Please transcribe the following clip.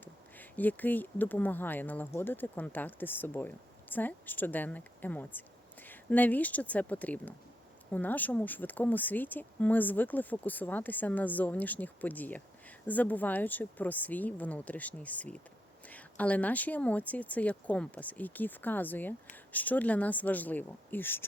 Який допомагає налагодити контакти з собою. Це щоденник емоцій. Навіщо це потрібно? У нашому швидкому світі ми звикли фокусуватися на зовнішніх подіях, забуваючи про свій внутрішній світ. Але наші емоції — це як компас, який вказує, що для нас важливо і що.